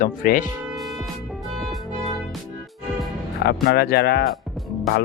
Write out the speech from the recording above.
একদম ফ্রেশ। আপনারা যারা ভালো।